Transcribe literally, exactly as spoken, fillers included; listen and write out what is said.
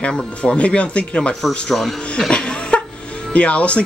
Hammer before. Maybe I'm thinking of my first run. Yeah, I was thinking.